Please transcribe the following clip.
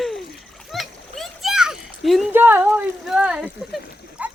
Enjoy, हो, enjoy.